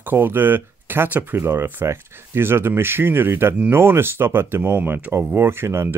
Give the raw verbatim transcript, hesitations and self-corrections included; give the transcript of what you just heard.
Called the caterpillar effect. These are the machinery that non-stop at the moment are working on.